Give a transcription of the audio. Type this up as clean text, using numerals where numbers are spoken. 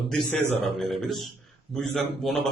Dirseğe zarar verebilir. Bu yüzden ona.